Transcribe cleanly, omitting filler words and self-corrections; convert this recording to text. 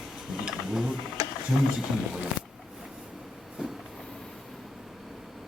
이제 쭉 정리시킨 거고요.